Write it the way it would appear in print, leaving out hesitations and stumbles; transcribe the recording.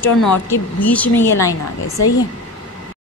और नॉर्थ के बीच में ये लाइन आ गई, सही है।